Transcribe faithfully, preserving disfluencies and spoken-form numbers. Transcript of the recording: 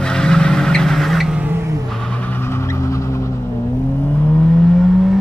(no speech)